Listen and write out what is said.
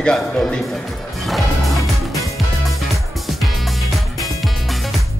Got Lolita.